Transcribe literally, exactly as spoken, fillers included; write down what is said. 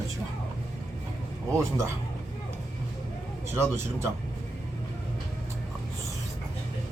지금 먹어보겠습니다. 지라도 지름짱.